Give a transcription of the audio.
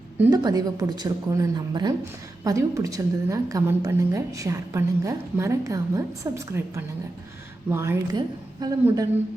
இந்த பதிவை பிடிச்சிருக்கும்னு நம்புகிறேன். பதிவு பிடிச்சிருந்ததுன்னா கமெண்ட் பண்ணுங்கள், ஷேர் பண்ணுங்கள், மறக்காமல் சப்ஸ்கிரைப் பண்ணுங்கள். வாழ்க வளமுடன்.